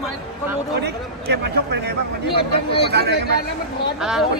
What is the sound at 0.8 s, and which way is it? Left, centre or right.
A man's voice, right.